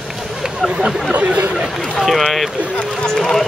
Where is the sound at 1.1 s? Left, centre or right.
Right.